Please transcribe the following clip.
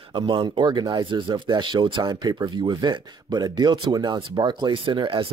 Among organizers of that Showtime pay-per-view event. But a deal to announce Barclays Center as